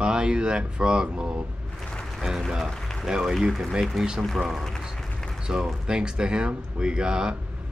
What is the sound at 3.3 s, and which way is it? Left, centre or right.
Speech, centre.